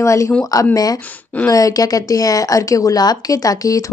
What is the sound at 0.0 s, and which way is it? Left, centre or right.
Speech, left.